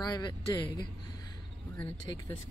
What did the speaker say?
Private dig. We're going to take this